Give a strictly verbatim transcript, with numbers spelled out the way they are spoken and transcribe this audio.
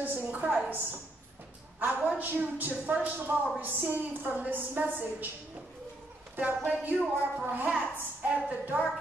In Christ, I want you to first of all receive from this message that when you are perhaps at the dark